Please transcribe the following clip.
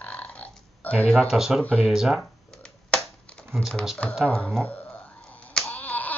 È arrivato a sorpresa, non ce l'aspettavamo.